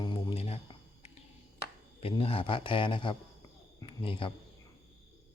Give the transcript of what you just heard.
มุมนี้นะ เป็นเนื้อหาพระแท้นะครับ นี่ครับ